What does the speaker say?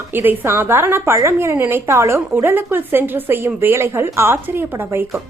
இதை சாதாரண பழம் என நினைத்தாலும் உடலுக்குள் சென்று செய்யும் வேலைகள் ஆச்சரியப்பட வைக்கும்.